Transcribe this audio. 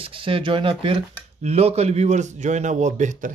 से जो है ना फिर लोकल व्यूअर्स जो है ना वो बेहतर।